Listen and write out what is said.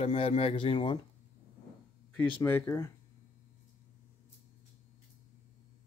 A Mad Magazine one. Peacemaker.